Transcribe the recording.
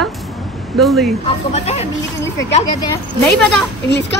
बिल्ली। आपको पता है बिल्ली को इंग्लिश में क्या कहते हैं? नहीं पता। इंग्लिश का।